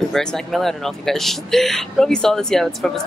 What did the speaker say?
Reverse Mac Miller. I don't know if you guys, I don't know if you saw this yet. It's from his